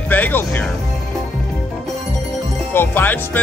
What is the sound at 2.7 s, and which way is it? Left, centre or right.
Speech, centre.